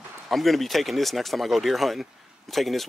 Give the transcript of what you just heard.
I'm going to be taking this next time I go deer hunting. I'm taking this.